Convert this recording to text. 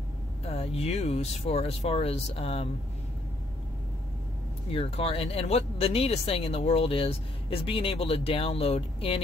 use for as far as your car. And what the neatest thing in the world is being able to download